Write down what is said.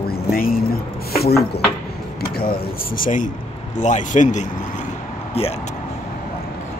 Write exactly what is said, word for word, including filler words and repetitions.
Remain frugal because this ain't life-ending money yet.